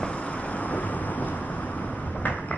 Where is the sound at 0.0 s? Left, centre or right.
Left.